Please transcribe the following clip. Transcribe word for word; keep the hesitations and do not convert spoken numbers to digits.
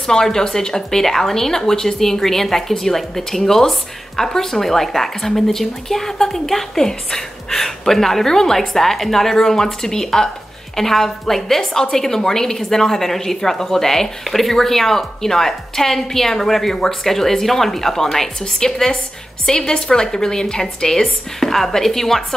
Smaller dosage of beta alanine, which is the ingredient that gives you like the tingles. I personally like that because I'm in the gym like, yeah, I fucking got this. But not everyone likes that, and not everyone wants to be up and have like this. I'll take in the morning because then I'll have energy throughout the whole day. But if you're working out, you know, at ten P M or whatever your work schedule is, you don't wanna be up all night. So skip this, save this for like the really intense days. Uh, but if you want some